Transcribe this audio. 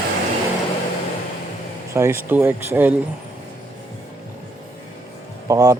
Size 2XL. Paka.